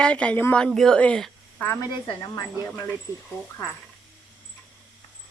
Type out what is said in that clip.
ใส่น้ำมันเยอะเลย ป้าไม่ได้ใส่น้ำมันเยอะมันเลยติดโคกค่ะ